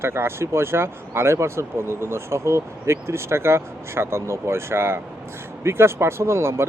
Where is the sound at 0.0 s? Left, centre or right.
Right.